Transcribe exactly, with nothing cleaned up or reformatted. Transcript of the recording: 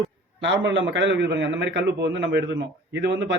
Normal நம்ம கடையில் இருக்குது பாருங்க, அந்த மாதிரி கல்லுப்பு வந்து நம்ம எடுத்துக்கணும். இது வந்து.